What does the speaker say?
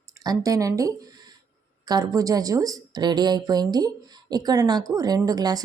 అంతేనండి, కర్బూజా juice ready అయిపోయింది. ఇక్కడ నాకు 2 గ్లాసులు.